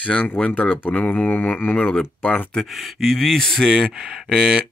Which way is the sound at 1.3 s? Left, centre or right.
Left.